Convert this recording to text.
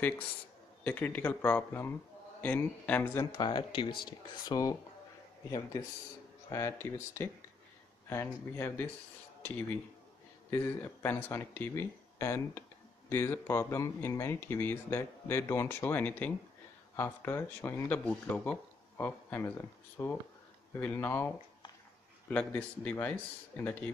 Fix a critical problem in Amazon Fire TV Stick. So we have this Fire TV Stick and we have this TV. This is a Panasonic TV, and there is a problem in many TVs that they don't show anything after showing the boot logo of Amazon. So we will now plug this device in the TV.